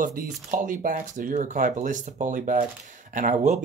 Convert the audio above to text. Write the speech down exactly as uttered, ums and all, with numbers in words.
Of these polybags, the Uruk-hai Ballista polybag, and I will be.